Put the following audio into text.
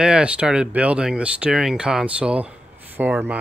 Today I started building the steering console for my